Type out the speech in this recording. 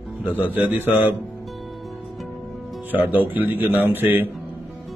रजा जैदी साहब, शारदा वकील जी के नाम से।